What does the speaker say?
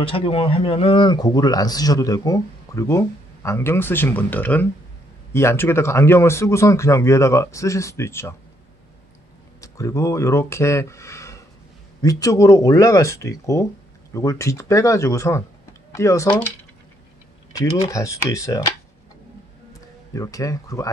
착용을 하면은 고글을 안 쓰셔도 되고, 그리고 안경 쓰신 분들은 이 안쪽에다가 안경을 쓰고선 그냥 위에다가 쓰실 수도 있죠. 그리고 이렇게 위쪽으로 올라갈 수도 있고, 요걸 뒤 빼가지고선 띄어서 뒤로 달 수도 있어요. 이렇게. 그리고.